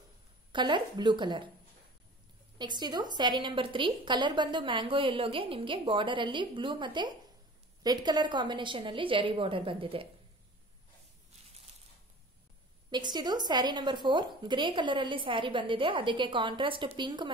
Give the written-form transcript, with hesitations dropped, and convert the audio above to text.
Colour blue colour. Next ಇದು sari number 3. Colour ಬಂದು mango ಯೆಲ್ಲೋಗೆ ನಿಮಗೆ ಬಾರ್ಡರ್ ಅಲ್ಲಿ ಬ್ಲೂ ಮತ್ತೆ red colour combination ಅಲ್ಲಿ ಜರಿ ಬಾರ್ಡರ್ ಬಂದಿದೆ. ನೆಕ್ಸ್ಟ್ ಇದು ಸ್ಯಾರಿ number 4. Grey colour ಅಲ್ಲಿ ಸ್ಯಾರಿ ಬಂದಿದೆ. ಅದಕ್ಕೆ ಕಾಂಟ್ರಾಸ್ಟ್ ಪಿಂಕ್.